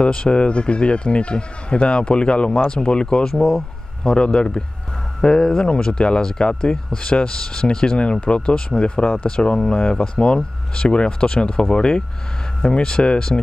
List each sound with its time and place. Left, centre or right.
0.0 s speech: left
3.3 s speech: centre
4.0 s speech: left
5.2 s speech: centre
5.6 s speech: left